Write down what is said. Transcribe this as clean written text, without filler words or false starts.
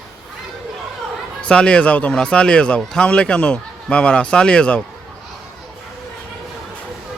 চালিয়ে যাও তোমরা, চালিয়ে যাও, থামলে কেন বাবারা, চালিয়ে যাও।